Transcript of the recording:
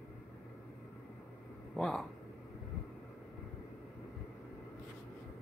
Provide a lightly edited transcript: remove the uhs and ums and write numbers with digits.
Wow.